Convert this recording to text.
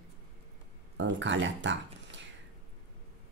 în calea ta.